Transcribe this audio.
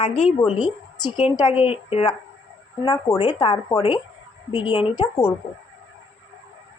আগেই বলি, চিকেনটা আগে রান্না করে তারপরে বিরিয়ানিটা করব।